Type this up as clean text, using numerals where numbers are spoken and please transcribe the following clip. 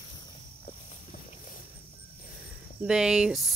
They